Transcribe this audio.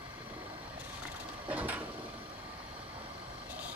(no speech)